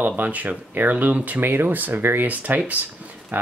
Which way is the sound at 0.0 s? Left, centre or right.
Right.